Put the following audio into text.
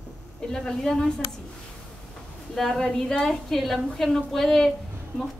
En la realidad no es así. La realidad es que la mujer no puede mostrar.